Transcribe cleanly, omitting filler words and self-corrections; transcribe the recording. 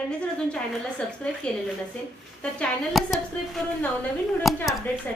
जर अजून चॅनलला सबस्क्राईब केलेलं नसेल तर चॅनलला सबस्क्राईब करून नवनवीन व्हिडिओच्या अपडेटसाठी.